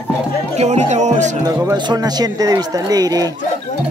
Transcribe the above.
Qué bonita voz. Sol naciente de Vista Alegre.